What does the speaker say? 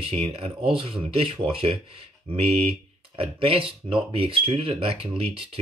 Machine and also from the dishwasher may at best not be extruded, and that can lead